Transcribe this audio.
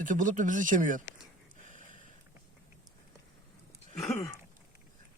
Sütü bulup da bizi içemiyor.